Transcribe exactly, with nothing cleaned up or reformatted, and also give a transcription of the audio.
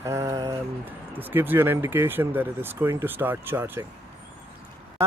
And this gives you an indication that it is going to start charging.